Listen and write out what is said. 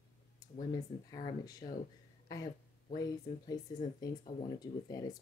Women's Empowerment Show. I have ways and places and things I want to do with that as